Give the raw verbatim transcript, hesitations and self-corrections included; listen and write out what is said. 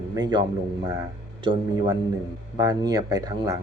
ไม่ยอมลงมา จนมีวันหนึ่งบ้านเงียบไปทั้งหลัง